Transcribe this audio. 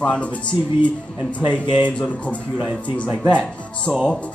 Front of a TV and play games on the computer and things like that. So